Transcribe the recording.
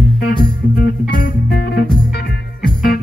(no speech)